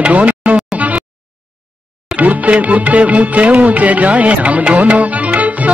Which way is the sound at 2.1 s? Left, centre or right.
Right.